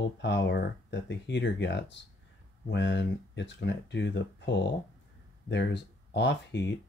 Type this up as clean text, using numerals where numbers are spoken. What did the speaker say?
Power that the heater gets when it's going to do the pull. There's off heat.